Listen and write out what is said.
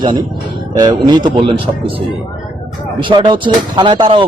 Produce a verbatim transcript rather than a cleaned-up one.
জানি, উনিই তো বললেন সবকিছুই। বিষয়টা হচ্ছে যে থানায় তারাও।